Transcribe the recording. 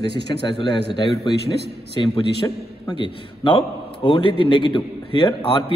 Resistance as well as the diode position is same position. Okay, now only the negative here, RP.